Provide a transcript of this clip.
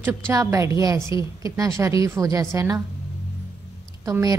चुपचाप बैठ गया ऐसी, कितना शरीफ हो जैसे ना। तो मेरा।